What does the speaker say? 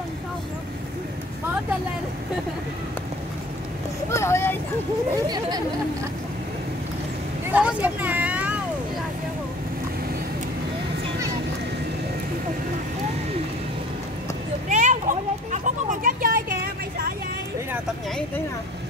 Bỏ chân lên. Ôi ôi. Đi lại xem nào. Được đeo. À, không có còn dám chơi kìa, mày sợ gì? Tí nào tập nhảy tí nào.